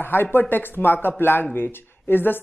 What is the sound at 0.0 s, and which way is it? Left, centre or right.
Speech, left.